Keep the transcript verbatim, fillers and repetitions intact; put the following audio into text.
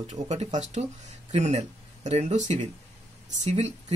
ఒకటి first criminal, రెండు civil. Civil.